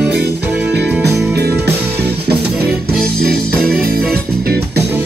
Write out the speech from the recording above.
(no speech)